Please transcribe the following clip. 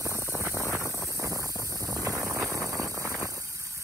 (no speech)